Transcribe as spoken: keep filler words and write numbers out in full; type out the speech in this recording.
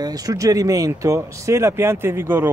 Suggerimento: se la pianta è vigorosa,